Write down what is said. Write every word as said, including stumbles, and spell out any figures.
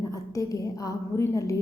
ಅತ್ತೆಗೆ ಆ ಊರಿನಲ್ಲಿ.